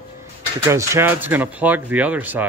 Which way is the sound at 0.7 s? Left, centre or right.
Centre.